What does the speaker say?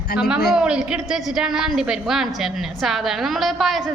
അമ്മ മുകളിലേക്ക് എടുത്ത് വെച്ചിട്ടാണ് അണ്ടിപ്പരിപ്പ് കാണിച്ചു തരുന്നത്. സാധാരണ നമ്മൾ പായസം.